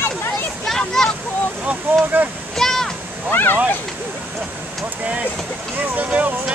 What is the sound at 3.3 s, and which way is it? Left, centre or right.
Speech, left.